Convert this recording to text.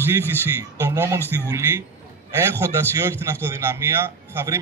Ψήφιση των νόμων στη Βουλή, έχοντας ή όχι την αυτοδυναμία, θα βρει.